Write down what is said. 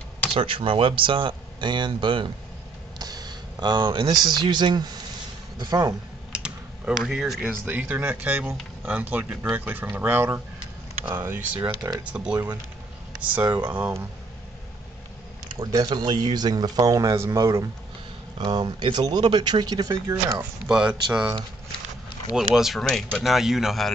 Search for my website, and boom. And this is using the phone. Over here is the Ethernet cable. I unplugged it directly from the router. You see right there, it's the blue one. So we're definitely using the phone as a modem. It's a little bit tricky to figure out, but well, it was for me. But now you know how to